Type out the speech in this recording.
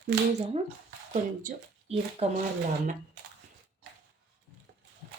லூஸாக கொஞ்சம் இறுக்கமாக இல்லாமல்.